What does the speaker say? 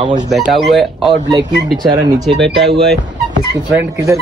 खामोश बैठा हुआ है और ब्लैकी बेचारा नीचे बैठा हुआ है। इसकी फ्रेंड किधर?